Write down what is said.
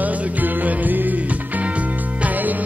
Undercurrent. He ain't.